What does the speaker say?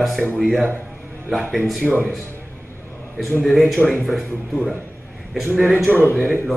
La seguridad, las pensiones, es un derecho a la infraestructura, es un derecho los